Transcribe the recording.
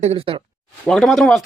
గెలుస్తారు. ఒకటి మాత్రం వాస్తవం.